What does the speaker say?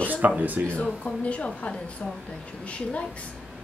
Stuck, you see. It's a combination of hard and soft actually. She likes.